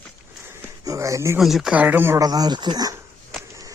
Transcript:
வழி கொஞ்சம் கரடு முரடாக தான் இருக்குது.